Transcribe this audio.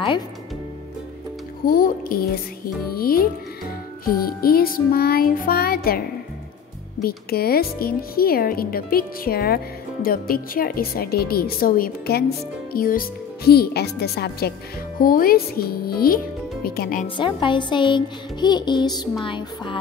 Who is he? He is my father. Because in here in the picture is a daddy, so we can use he as the subject. Who is he? We can answer by saying he is my father.